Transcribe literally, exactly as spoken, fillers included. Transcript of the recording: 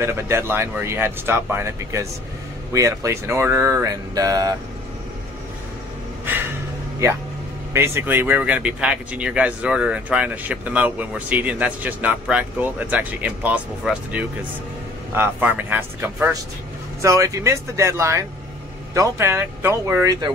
Bit of a deadline where you had to stop buying it because we had to place an order, and uh, yeah, basically we were gonna be packaging your guys' order and trying to ship them out when we're seeding, and that's just not practical. It's actually impossible for us to do 'cause uh, farming has to come first. So if you missed the deadline, don't panic, don't worry. There